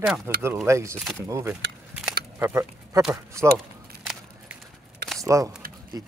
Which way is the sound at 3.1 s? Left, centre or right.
Right.